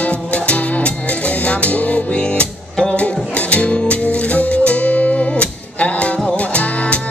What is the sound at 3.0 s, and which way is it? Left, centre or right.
Music, left.